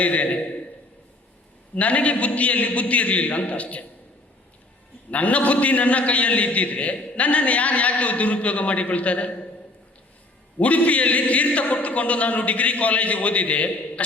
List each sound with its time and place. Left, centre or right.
0.0 s a man's voice: left
1.7 s a man's voice: left
5.1 s a man's voice: left
10.6 s a man's voice: left